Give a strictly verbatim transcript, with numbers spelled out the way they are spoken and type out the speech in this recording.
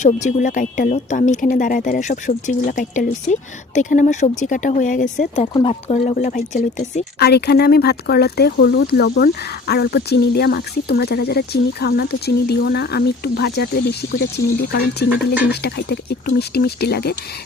সবজিগুলো কাটটালো। তো আমি এখানে দাঁড়ায় দাঁড়ায় সব সবজিগুলো কাটটা লইছি। তো এখানে আমার সবজি কাটা হয়ে গেছে। তো এখন ভাত করলাগুলো ভাইজা লইতেছি। আর এখানে আমি ভাত করলাতে হলুদ, লবণ আর অল্প চিনি দিয়া মাখছি। তোমরা যারা যারা চিনি খাও না তো চিনি দিও না। আমি একটু ভাজাতে বেশি করে চিনি দিই, কারণ চিনি দিলে জিনিসটা খাইতে একটু মিষ্টি মিষ্টি লাগে।